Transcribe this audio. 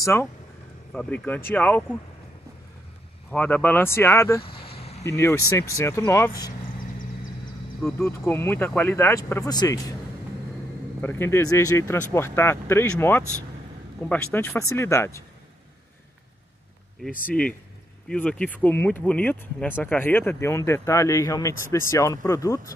Fabricante Alko, roda balanceada, pneus 100% novos, produto com muita qualidade para vocês. Para quem deseja aí transportar três motos com bastante facilidade. Esse piso aqui ficou muito bonito nessa carreta, deu um detalhe aí realmente especial no produto.